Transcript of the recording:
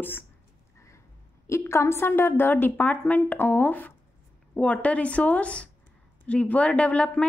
It comes under the Department of Water Resource, River Development.